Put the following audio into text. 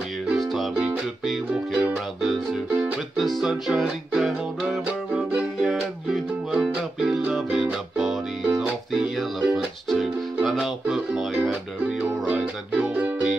Years' time we could be walking around the zoo with the sun shining down over me and you, and I'll be loving the bodies of the elephants too. And I'll put my hand over your eyes and you'll be